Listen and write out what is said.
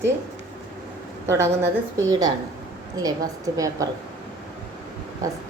തുടങ്ങുന്നത് സ്പീഡാണ് അല്ലേ? First paper. First.